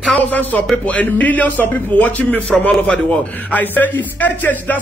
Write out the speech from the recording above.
Thousands of people and millions of people watching me from all over the world. I say, if HH.